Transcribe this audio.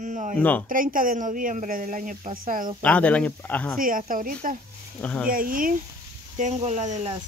No, el 30 de noviembre del año pasado. Ah, del año, ajá. Sí, hasta ahorita. Ajá. De ahí tengo la de las